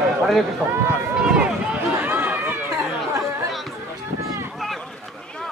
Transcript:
Guarda che sto.